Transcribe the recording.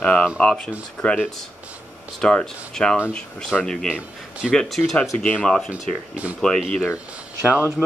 Options, credits, start challenge, or start a new game. So you've got two types of game options here. You can play either challenge mode.